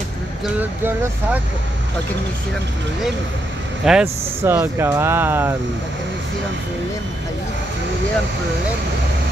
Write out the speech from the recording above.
Yo lo saco para que no hicieran problemas. Eso, cabal. Para que no hicieran problemas allí, que no hubieran problemas.